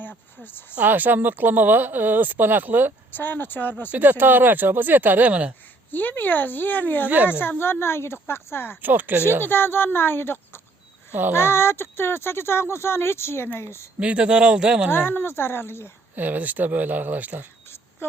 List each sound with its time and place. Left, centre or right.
0.4 s speech: left
0.8 s speech: right
3.1 s speech: left
3.9 s speech: right
5.9 s speech: left
8.8 s speech: right
9.4 s speech: left
11.1 s a child's voice: right
11.3 s speech: left
14.0 s speech: centre
14.8 s speech: left
16.1 s speech: right